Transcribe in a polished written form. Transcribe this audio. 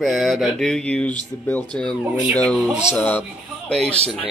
Bad. I do use the built-in Windows bass enhancer.